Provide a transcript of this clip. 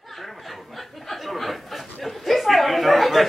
Shoulder blade. You know.